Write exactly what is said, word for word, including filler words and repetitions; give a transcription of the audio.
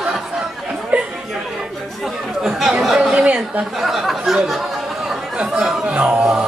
Emprendimiento. No.